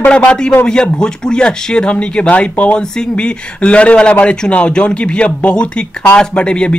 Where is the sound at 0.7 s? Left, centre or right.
Centre.